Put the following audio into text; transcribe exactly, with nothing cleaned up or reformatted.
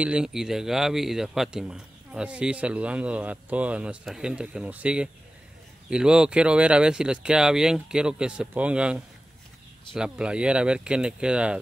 Y de Gaby y de Fátima. Así saludando a toda nuestra gente que nos sigue. Y luego quiero ver a ver si les queda bien. Quiero que se pongan la playera, a ver quién le queda.